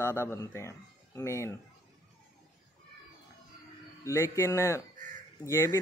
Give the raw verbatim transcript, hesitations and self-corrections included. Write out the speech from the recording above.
ज़्यादा बनते हैं मेन। लेकिन ये भी।